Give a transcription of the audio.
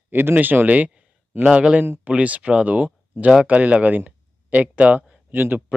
Etu nishina hoile Nagaland Police pra tu ja kali laga din ekta juntu.